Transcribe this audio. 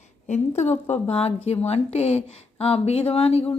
ఎంత గొప్ప భాగ్యము అంటే ఆ బీదవాని.